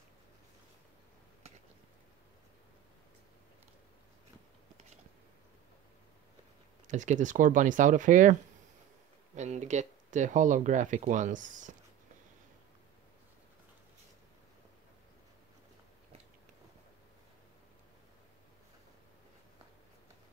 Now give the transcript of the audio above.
Let's get the Scorbunnies out of here and get the holographic ones.